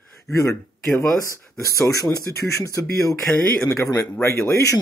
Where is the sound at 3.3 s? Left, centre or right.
Centre.